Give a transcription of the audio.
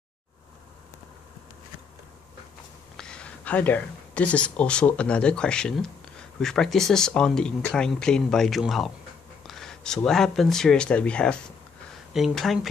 Hi there, this is also another question which practices on the inclined plane by Zhonghao. So what happens here is that we have an inclined